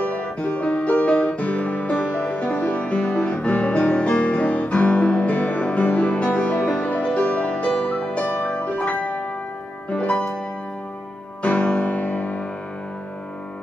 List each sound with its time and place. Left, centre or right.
0.0 s music: left
11.4 s music: left